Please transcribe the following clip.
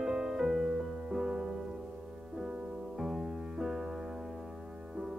(no speech)